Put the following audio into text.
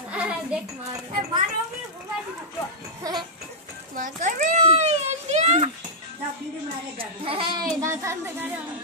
देख मार। मारो भी। मारो भी इंडिया। जा वीडियो बना के जा।